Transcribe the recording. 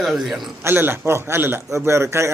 കവിതയാണ്. അല്ലല്ല, അല്ലല്ല, വേറെ.